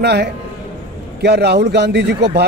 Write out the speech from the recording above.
है क्या राहुल गांधी जी को भारत?